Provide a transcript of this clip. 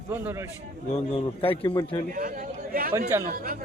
2-2 वर्ष. 2-2. काय किंमत ठेवली? 95.